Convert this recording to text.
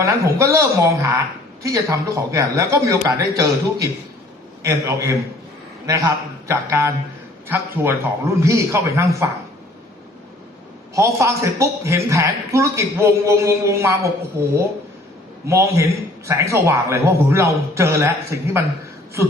นั้นผมก็เริ่มมองหาที่จะทำธุรกิจแก่แล้วก็มีโอกาสได้เจอธุรกิจ MLM นะครับ จากการชักชวนของรุ่นพี่เข้าไปนั่งฟัง พอฟังเสร็จปุ๊บเห็นแผนธุรกิจวงวงวงวงมาบอกโอ้โห มองเห็นแสงสว่างเลยว่าโหเราเจอแล้วสิ่งที่มันสุด